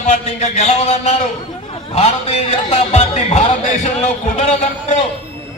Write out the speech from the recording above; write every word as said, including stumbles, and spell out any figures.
Party ఇంకా గెలవదన్నారు. Bharatiya Janata party భారతదేశంలో కుదరదన్నారు.